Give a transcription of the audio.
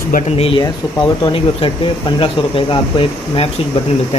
Button नहीं लिया है। सो पावरट्रॉनिक वेबसाइट पे 1500 रुपये का आपको एक map switch button मिलता है।